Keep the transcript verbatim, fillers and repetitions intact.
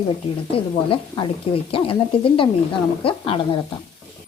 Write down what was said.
വെട്ടിയെടുത്ത് ഇതുപോലെ അടുക്കി വയ്ക്കാം. എന്നിട്ട് ഇതിന്റെ മീതെ നമുക്ക് അടനിരത്താം.